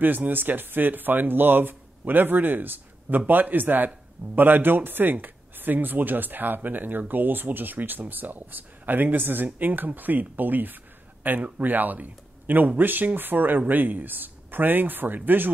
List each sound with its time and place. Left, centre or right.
0.0 s speech: right